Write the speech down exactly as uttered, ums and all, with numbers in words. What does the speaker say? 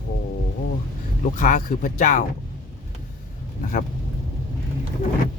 โห ลูกค้าคือพระเจ้า นะครับ